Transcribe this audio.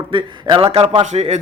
এলাকার পাশে।